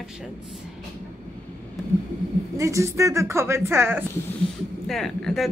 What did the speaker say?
They just did the COVID test. The